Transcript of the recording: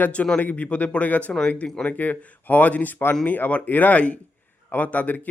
জন্য অনেকে বিপদে পড়ে গেছেন, অনেকদিন অনেকে হওয়া জিনিস পাননি, আবার এরাই আবার তাদেরকে।